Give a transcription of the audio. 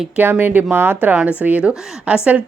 നിൽക്കാൻ വേണ്ടി മാത്രമാണ് ശ്രീതു. അസൽ.